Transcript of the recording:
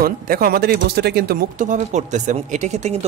দেখো আমাদের এই বস্তুটা কিন্তু মুক্তভাবে পড়তেছে এবং এটা ক্ষেত্রে কিন্তু